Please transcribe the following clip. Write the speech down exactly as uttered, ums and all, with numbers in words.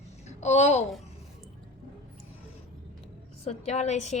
โอ้ สุดยอดเลยเช